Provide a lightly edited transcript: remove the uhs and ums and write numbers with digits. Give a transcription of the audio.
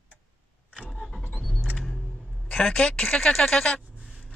ケケケケケケケケ。